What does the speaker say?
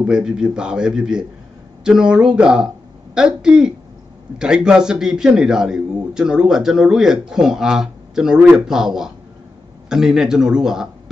ပဲဖြစ်ဖြစ်ဘာပဲဖြစ်ဖြစ်ကျွန်တော်တို့ကအဲ့ဒီ diversity ဖြစ်နေတာတွေကိုကျွန်တော်တို့ကကျွန်တော်တို့ရဲ့ခွန်အားကျွန်တော်တို့ရဲ့ power အနေနဲ့ကျွန်တော်တို့က